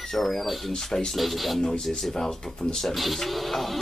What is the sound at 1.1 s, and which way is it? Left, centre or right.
Music, centre.